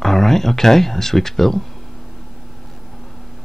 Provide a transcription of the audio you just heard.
All right, okay, this week's bill.